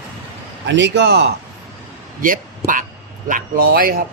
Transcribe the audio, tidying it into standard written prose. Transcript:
อันนี้ก็ เย็บปักหลักร้อยครับ